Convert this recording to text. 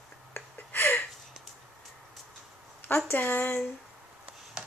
All done.